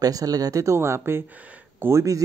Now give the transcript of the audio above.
पैसा लगाते तो वहाँ पे कोई भी।